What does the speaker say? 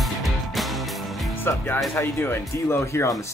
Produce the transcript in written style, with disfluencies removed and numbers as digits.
What's up, guys? How you doing? D-Lo here on the